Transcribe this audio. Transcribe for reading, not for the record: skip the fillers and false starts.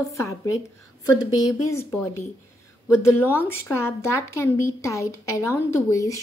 Fabric for the baby's body with the long strap that can be tied around the waist.